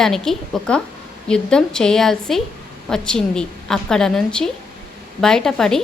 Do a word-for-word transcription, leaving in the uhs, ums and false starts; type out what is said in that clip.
దానికి ఒక యుద్ధం చేయాల్సి వచ్చింది. అక్కడ నుంచి బయటపడి.